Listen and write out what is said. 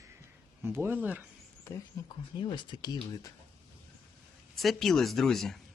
Бойлер, техніку і ось такий вид. Це Пілес, друзі.